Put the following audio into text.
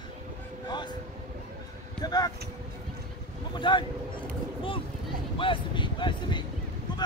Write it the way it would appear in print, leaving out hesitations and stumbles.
Nice. Get back. One more time. Move. Where's the meat? Where's the meat? Go back.